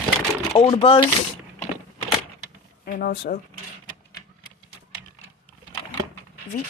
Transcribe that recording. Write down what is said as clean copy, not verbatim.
Old Buzz, and also V.